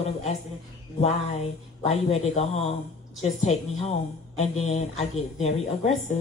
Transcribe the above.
Of asking why you ready to go home? Just take me home. And then I get very aggressive.